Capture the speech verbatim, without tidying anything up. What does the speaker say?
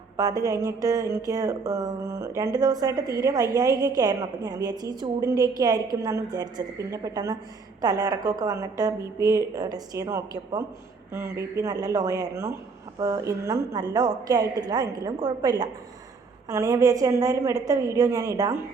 അപ്പോൾ അത് കഴിഞ്ഞിട്ട് എനിക്ക് രണ്ട് ദിവസമായിട്ട് തീരെ വയ്യായികയൊക്കെ ആയിരുന്നു. അപ്പോൾ ഞാൻ വിചാരിച്ചു ഈ ചൂടിന്റെയൊക്കെ ആയിരിക്കും എന്നാണ് വിചാരിച്ചത്. പിന്നെ പെട്ടെന്ന് തലകറക്കമൊക്കെ വന്നിട്ട് B P test ചെയ്ത് നോക്കിയപ്പം ബി പി നല്ല ലോ ആയിരുന്നു. അപ്പോൾ ഇന്നും നല്ല ഓക്കെ ആയിട്ടില്ല, എങ്കിലും കുഴപ്പമില്ല. അങ്ങനെ ഞാൻ വിചാരിച്ചു എന്തായാലും എടുത്ത വീഡിയോ ഞാൻ ഇടാം.